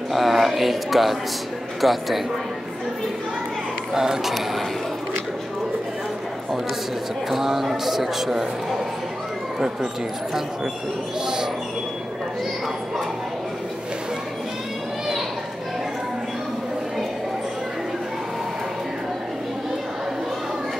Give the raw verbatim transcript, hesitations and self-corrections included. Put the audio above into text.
Uh, it got gotten. Okay. Oh, this is the plant sexual reproduce. Plant reproduce.